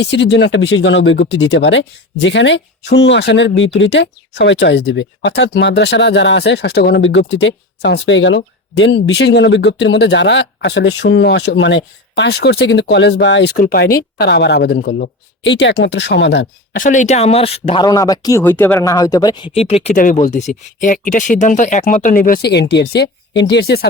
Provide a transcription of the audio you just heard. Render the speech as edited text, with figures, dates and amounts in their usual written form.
আইসিটির জন্য একটা বিশেষ গণবিজ্ঞপ্তি দিতে পারে, যেখানে শূন্য আসনের বিপরীতে সবাই চয়েস দিবে। অর্থাৎ মাদ্রাসারা যারা আছে ষষ্ঠ গণবিজ্ঞপ্তিতে চান্স পেয়ে গেল, দেন বিশেষ গণবিজ্ঞপ্তির মধ্যে যারা আসলে শূন্য আসন মানে পাশ করছে কিন্তু কলেজ বা স্কুল পায়নি, তারা আবার আবেদন করলো। এইটা একমাত্র সমাধান। আসলে এটা আমার ধারণা বা কি হইতে পারে না হইতে পারে এই প্রেক্ষিতে আমি বলতেছি। এটা সিদ্ধান্ত একমাত্র নেবে হচ্ছে এনটিআরসি। এনটিআরসি।